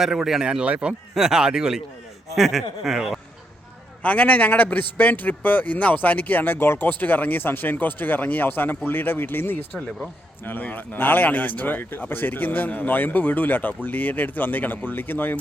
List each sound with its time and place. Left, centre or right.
0.0 s speech: centre
4.0 s a man's voice: left